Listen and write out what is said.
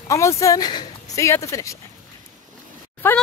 Almost done. See you at the finish line. Final.